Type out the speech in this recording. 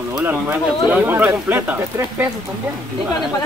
Dólar, compra completa. De 3 pesos también.